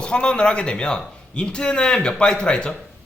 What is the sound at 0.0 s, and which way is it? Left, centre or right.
A man's voice, centre.